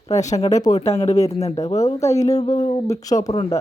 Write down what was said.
Ration കടയിൽ പോയിട്ട് അങ്ങോട്ട് വരുന്നുണ്ട്. അപ്പോൾ കയ്യിൽ ബിഗ് ഷോപ്പറുണ്ട്.